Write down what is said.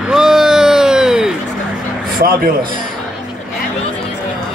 Hey! Fabulous.